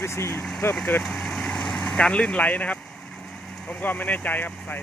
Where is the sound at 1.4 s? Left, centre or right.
Centre.